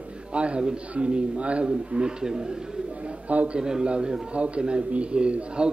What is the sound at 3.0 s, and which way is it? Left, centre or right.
Speech, right.